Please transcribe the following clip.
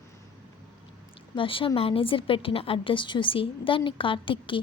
వర్ష manager పెట్టిన address చూసి దాన్ని కార్తిక్కి.